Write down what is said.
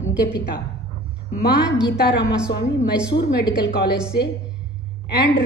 उनके पिता। माँ गीता रामास्वामी मैसूर मेडिकल कॉलेज से एंड।